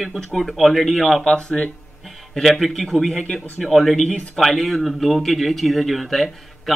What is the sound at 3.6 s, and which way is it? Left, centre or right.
Speech, centre.